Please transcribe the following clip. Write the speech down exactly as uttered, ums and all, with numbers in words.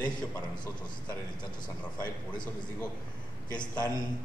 Privilegio para nosotros estar en el Teatro San Rafael, por eso les digo que es tan